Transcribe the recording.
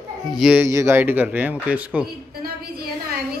ये गाइड कर रहे हैं मुकेश को। इतना बिजी है ना।